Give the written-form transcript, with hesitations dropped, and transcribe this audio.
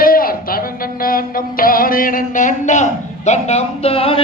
தனநன்னம் தானே நன்னா தன்னம் தானே.